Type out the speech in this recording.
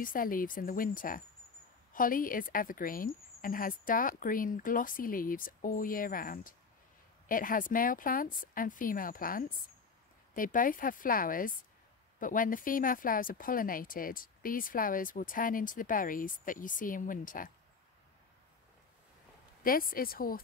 Their leaves in the winter. Holly is evergreen and has dark green glossy leaves all year round. It has male plants and female plants. They both have flowers, but when the female flowers are pollinated, these flowers will turn into the berries that you see in winter. This is hawthorn.